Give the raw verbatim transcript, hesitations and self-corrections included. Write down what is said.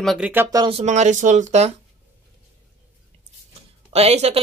Mag-recap taron sa mga resulta. Ay, ay sa.